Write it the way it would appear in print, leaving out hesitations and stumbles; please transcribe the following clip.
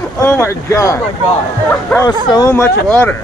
Oh my god. Oh my god. That was so much water.